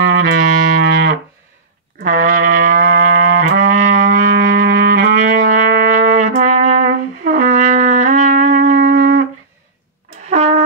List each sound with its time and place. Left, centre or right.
0.0 s music: right
10.3 s music: right